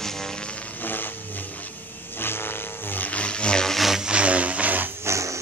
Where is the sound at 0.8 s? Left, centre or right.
Left.